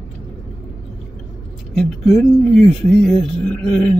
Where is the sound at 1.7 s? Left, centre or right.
Centre.